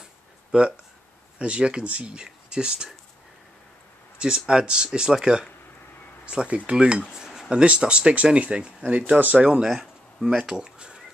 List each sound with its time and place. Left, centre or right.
0.0 s a sound: centre
1.4 s speech: right
4.5 s speech: centre
9.5 s speech: centre